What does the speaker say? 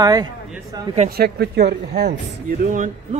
Hi. Yes, sir. You can check with your hands. You don't want? No.